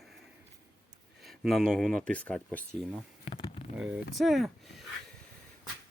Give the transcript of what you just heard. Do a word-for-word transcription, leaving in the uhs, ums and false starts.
На ногу натискати постійно. Е, Це.